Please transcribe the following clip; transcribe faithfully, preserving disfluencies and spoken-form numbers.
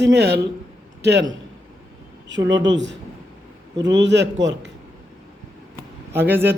Mail ten ষোলো dose, রোজ এক cork. আগে যে।